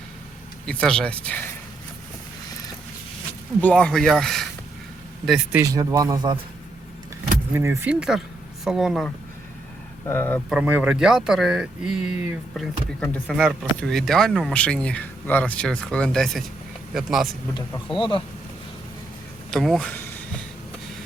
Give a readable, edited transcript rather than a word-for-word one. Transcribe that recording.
І це жесть. Благо я десь тижня два назад змінив фільтр салона, промив радіатори і, в принципі, кондиціонер працює ідеально. В машині зараз через хвилин 10-15 буде прохолода. Тому.